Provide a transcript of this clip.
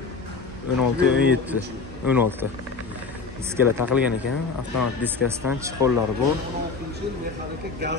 16, 17, 16. Diskalar taqilgan ekan, avtomat diskasidan chexollari bor. 16-yil mexanika gaz.